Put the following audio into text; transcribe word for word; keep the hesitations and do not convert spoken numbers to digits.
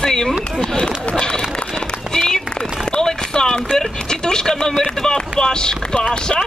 Максим, дід Олександр, тітушка номер два Паш, Паша.